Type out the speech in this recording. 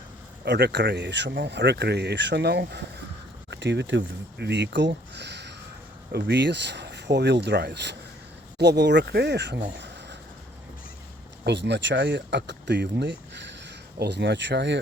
Recreational Activity Vehicle with four-wheel drives. Слово recreational означає активний, означає.